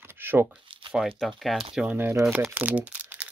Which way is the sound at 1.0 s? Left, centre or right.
Centre.